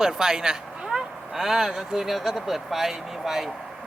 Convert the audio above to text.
ปิดไฟนะ กลางคืนเนี่ยก็จะเปิดไฟมีไฟ